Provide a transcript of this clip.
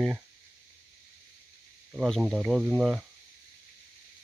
Λάζουμε τα ρόδινα.